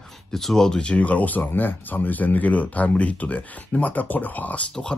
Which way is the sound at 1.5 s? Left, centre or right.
Left.